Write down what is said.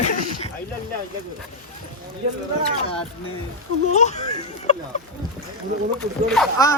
ആ.